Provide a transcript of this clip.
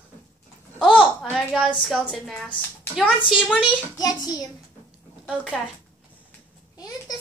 Oh, I got a skeleton mask. You're on team, Winnie? Yeah, team. Okay. Here's the